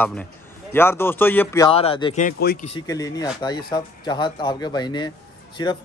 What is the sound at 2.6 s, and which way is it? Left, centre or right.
A man's voice, centre.